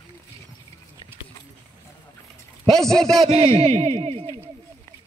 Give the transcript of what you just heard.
Pezü Dabi.